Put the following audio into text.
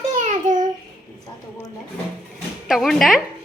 ತಗೊಂಡ.